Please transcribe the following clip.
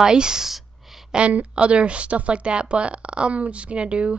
Vice and other stuff like that, but I'm just gonna do.